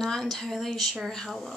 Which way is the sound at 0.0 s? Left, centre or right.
Centre.